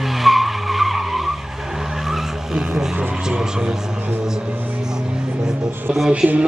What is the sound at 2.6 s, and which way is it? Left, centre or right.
Vehicle, centre.